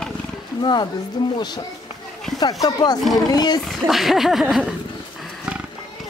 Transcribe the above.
Надо, Димоша. Так, топаз не лезь.